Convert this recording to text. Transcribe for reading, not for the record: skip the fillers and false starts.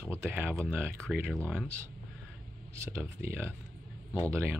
What they have on the creator lines instead of the molded.